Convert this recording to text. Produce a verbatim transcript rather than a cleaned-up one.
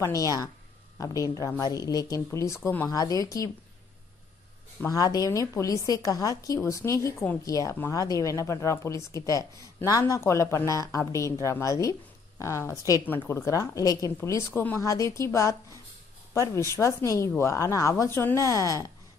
பண்ணியா அப்படின்ற மாதிரி. लेकिन पुलिस को महादेव की महादेव ने पुलिस से कहा कि उसने ही खून किया. மகாதேவ் என்ன பண்ணுறான், போலீஸ் கிட்ட நான் தான் கொலை பண்ணேன் அப்படின்ற மாதிரி ஸ்டேட்மெண்ட் கொடுக்குறான். लेकिन पुलिस को महादेव की बात पर विश्वास नहीं हुआ. ஆனால் அவன் சொன்ன